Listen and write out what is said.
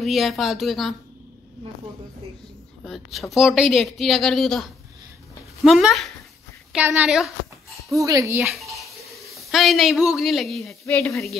रही है फालतू के काम। मैं फोटोज देख रही हूँ। अच्छा, फोटो ही देखती रहा कर दूँ तो। मम्मा क्या बना रहे हो? भूख लगी है। हाँ नहीं, भूख नहीं लगी है, पेट भर गया।